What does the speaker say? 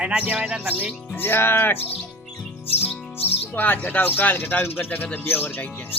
ના દેવાય તા તમે. અલ્યા, તું તો આજ ઘટાવ કાલ ઘટાવ એમ કરતા કરતા 2 વર કાંઈ ગયા.